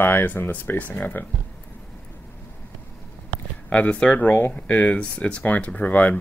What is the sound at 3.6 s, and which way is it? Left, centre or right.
Speech, centre.